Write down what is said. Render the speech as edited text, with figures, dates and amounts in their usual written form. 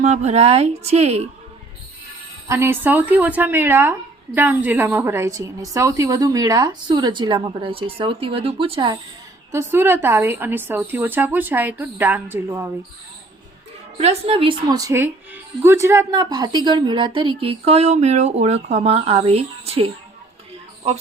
ભરાય છે અને સૌથી ઓછા મેળા ડાંગ જિલ્લામાં ભરાય છે અને સૌથી વધુ મેળા સુરત જિલ્લામાં ભરાય છે. સૌથી વધુ પૂછાય તો સુરત આવે અને સૌથી ઓછા પૂછાય તો ડાંગ જિલ્લો આવે. પ્રશ્ન 20મો છે, ગુજરાતના ભાતીગળ મેળા તરીકે કયો મેળો ઓળખવામાં આવે છે?